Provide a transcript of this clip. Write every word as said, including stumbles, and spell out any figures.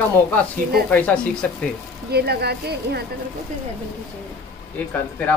का मौका सीखो, कैसा सीख सकते हैं। ये लगा के यहाँ तक रखो, फिर हेयरबैंड खींचेंगे। ये कल तेरा।